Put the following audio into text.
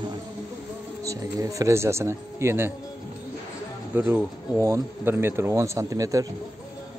Chagi frezasini eni 1,10, 1 metr 10 santimetr.